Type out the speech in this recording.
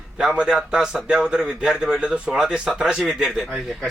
त्यामध्ये आता सध्या जर विद्यार्थी बघितले तर 1600 ते 1700 विद्यार्थी आहेत.